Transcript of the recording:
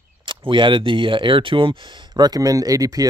We added the air to them. Recommend 80